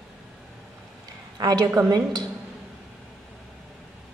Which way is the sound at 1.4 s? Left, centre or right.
Right.